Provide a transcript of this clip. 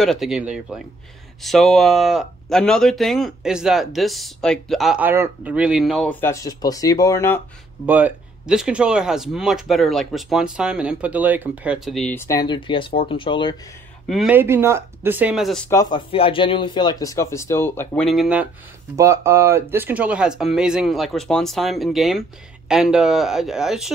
Good at the game that you're playing. So another thing is that this, like, I don't really know if that's just placebo or not, but this controller has much better like response time and input delay compared to the standard PS4 controller. Maybe not the same as a Scuf. I genuinely feel like the Scuf is still like winning in that, but this controller has amazing like response time in game, and it's